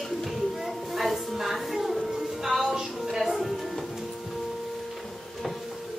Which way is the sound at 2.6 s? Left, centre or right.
Centre.